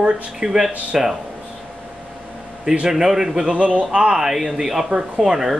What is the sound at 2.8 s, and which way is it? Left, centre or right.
Speech, centre.